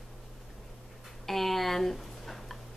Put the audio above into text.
And.